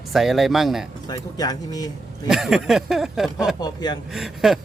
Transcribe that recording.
ใส่อะไรมั่งเนี่ย ใส่ทุกอย่างที่มีในสวนสวนพ่อพอเพียง